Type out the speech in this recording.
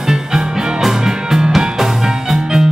(no speech)